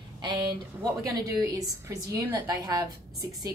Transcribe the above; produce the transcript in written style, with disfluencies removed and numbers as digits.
And what we're going to do is presume that they have 6'6"